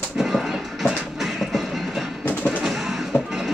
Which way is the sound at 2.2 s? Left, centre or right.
Left.